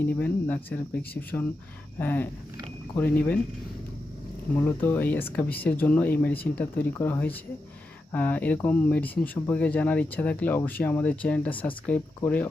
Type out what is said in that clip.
নেবেন, ডাক্তারের প্রেসক্রিপশন করে নেবেন। মূলত এই স্ক্যাবিসের জন্য এই মেডিসিনটা তৈরি করা হয়েছে। এরকম মেডিসিন সম্পর্কে জানার ইচ্ছা থাকলে অবশ্যই আমাদের চ্যানেলটা সাবস্ক্রাইব করে।